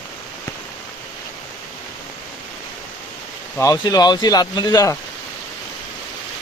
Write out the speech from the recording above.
वावशील वावशील, आतमध्ये जा.